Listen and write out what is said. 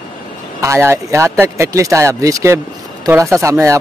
आया, यहाँ तक एटलीस्ट आया, ब्रिज के थोड़ा सा सामने आया।